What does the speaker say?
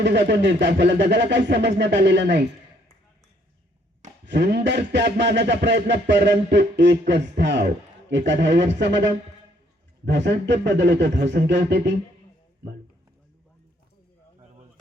जातो निर्धाव. फलंदाजाला काही समजण्यात आलेलं नाही. सुंदर स्टॅप मारण्याचा प्रयत्न, परंतु एकच धाव. एका धावेवर समाधान. धावसंख्येत बदल होतो. धावसंख्या होते ती.